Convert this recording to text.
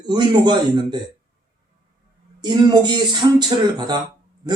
의무가 있는데 인목이 상처를 받아.